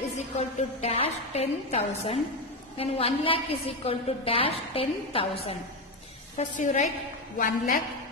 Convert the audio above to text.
Is equal to dash 10,000. Then 1 lakh is equal to dash 10,000. First you write 1 lakh.